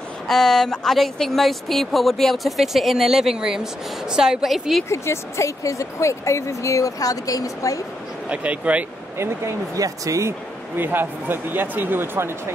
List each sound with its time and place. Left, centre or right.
0.3 s speech: centre
4.8 s speech: left
8.3 s speech: right
9.8 s speech: right
10.8 s speech: right